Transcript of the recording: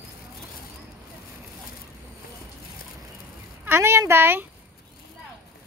Ano yan, Day?